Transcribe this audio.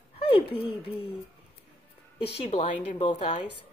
Hi, baby. Is she blind in both eyes?